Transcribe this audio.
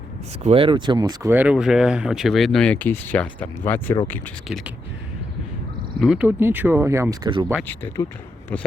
Скверу, цьому скверу вже, очевидно, якийсь час, там 20 років чи скільки. Ну тут нічого, я вам скажу, бачите, тут.